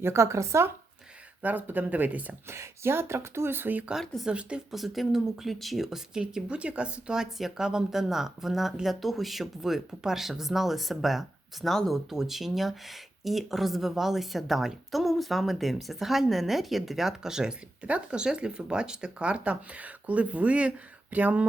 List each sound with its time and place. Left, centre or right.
1.4 s speech: right
2.5 s speech: right
4.3 s speech: right
4.7 s speech: centre
6.5 s speech: right
7.2 s speech: centre
17.8 s speech: right